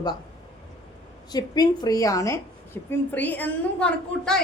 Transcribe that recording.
Shipping free ആണ്. Shipping free എന്നും കണക്കൂട്ടാ.